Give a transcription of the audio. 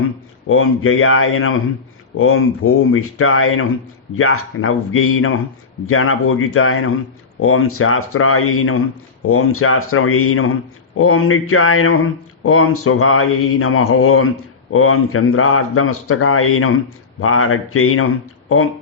ఓం జయాయ నమః. ఓం భూమిష్టాయ నమః. జాహ్నవ్యై నమః. జనపూజితాయ నమః. ఓం శాస్త్రాయై నమః. ఓం శాస్త్రమయై నమః. ఓం నిత్యాయ నమః. ఓం శుభాయై నమః. ఓం చంద్రార్ధమస్తకాయై నమః. భారత్యై నమః. ఓం.